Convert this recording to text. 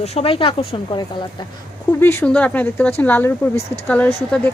সবাইকে আকর্ষণ করে কালারটা, খুবই সুন্দর। আপনারা দেখতে পাচ্ছেন লালের উপর বিস্কিট কালারের সুতা দিয়ে।